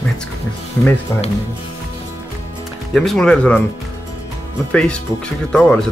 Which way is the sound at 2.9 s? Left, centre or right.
Centre.